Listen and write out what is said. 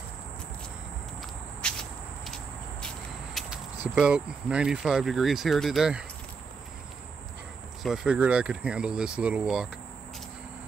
It's about 95 degrees here today, so I figured I could handle this little walk.